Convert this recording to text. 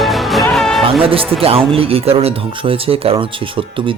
বাংলাদেশ থেকে আওয়ামী লীগ এই কারণে ধ্বংস হয়েছে, কারণ হচ্ছে সত্য।